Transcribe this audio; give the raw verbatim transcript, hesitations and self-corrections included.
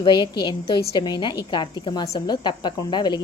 శివయ్యకి ఎంతో ఇష్టమైన ఈ కార్తీక మాసంలో తప్పకుండా వెలిగి.